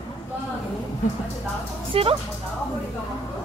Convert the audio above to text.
싫어?